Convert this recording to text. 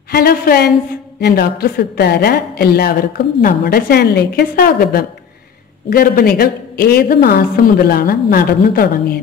Hello friends, ഞാൻ doctor Sithara. എല്ലാവർക്കും നമ്മുടെ ചാനലിലേക്ക് സ്വാഗതം. ഗർഭിണികൾ ഏത് മാസം മുതലാണ് നടന്നു തുടങ്ങേണ്ടത്?